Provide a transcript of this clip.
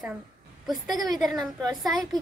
പുസ്തക വിതരണം പ്രോത്സാഹിപ്പിക്കുക.